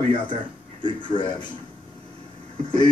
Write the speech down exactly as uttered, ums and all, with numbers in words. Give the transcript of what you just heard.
You got there? Big crabs.